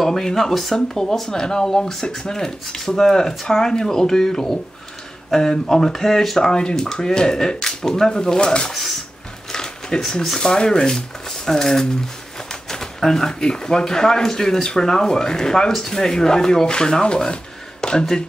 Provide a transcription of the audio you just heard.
I mean, that was simple, wasn't it? And how long? 6 minutes. So there, a tiny little doodle on a page that I didn't create, but nevertheless, it's inspiring. And like if I was doing this for an hour, if I was to make you a video for an hour and did